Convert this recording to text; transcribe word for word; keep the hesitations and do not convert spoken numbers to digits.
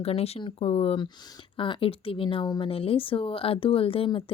ಗಣೇಶನ ಕೂ ಇಡ್ತೀವಿ ನಾವು ಮನೇಲಿ. ಸೊ ಅದು ಅಲ್ಲದೆ ಮತ್ತು.